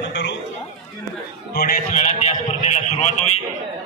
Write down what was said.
करू. थोड्याच वेळात या स्पर्धेला सुरुवात होईल.